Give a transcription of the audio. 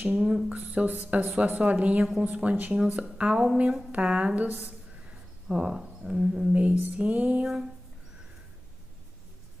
A sua solinha com os pontinhos aumentados, ó, um meizinho.